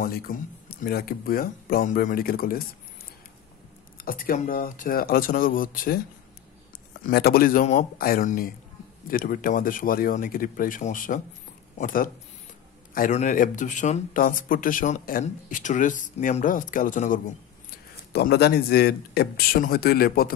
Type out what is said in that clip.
আলাইকুম, আমি Rakib Bhuiyan, Brahmanbaria medical college. আজকে আমরা আলোচনা করব metabolism of iron নিয়ে, যে টপিকটা আমাদের সবারই অনেকেরই প্রায় সমস্যা, অর্থাৎ আয়রনের absorption, transportation and storage নিয়ে আমরা আজকে আলোচনা করব। তো আমরা জানি যে অ্যাবজর্পশন হইতে হইলে প্রথমে